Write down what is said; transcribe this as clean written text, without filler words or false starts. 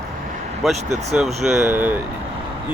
Бачите, це вже.